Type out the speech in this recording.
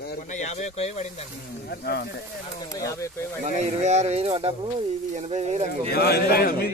మొన్న 51 పడిందండి. మన 26,000 పడ్డప్పుడు ఇది 80,000.